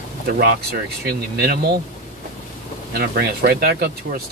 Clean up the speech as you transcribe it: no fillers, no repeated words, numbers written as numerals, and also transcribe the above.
The rocks are extremely minimal. And I'll bring us right back up to our